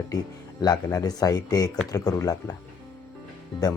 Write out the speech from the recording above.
लागणारे साहित्य एकत्र करू लागला.